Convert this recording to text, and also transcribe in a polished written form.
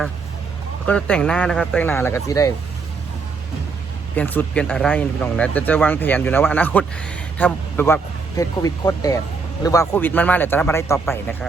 ก็จะแต่งหน้านะคะ แต่งหน้าแล้วก็สิได้ เปลี่ยนชุดเปลี่ยนอะไรนะพี่น้องนะ แต่จะวางแผนอยู่นะว่าอนาคต ถ้าแบบว่าเพชรโควิดโคตรแตกหรือว่าโควิดมันมาแล้วจะทำอะไรต่อไปนะคะ